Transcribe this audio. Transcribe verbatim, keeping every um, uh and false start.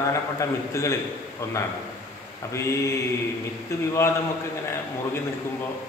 പ്രധാനപ്പെട്ട മിത്തുകളിൽ ഒന്നാണ്. അപ്പോൾ ഈ മിത്ത് വിവാദമൊക്കെ ഇങ്ങനെ മുറുകി നിൽക്കുമ്പോൾ.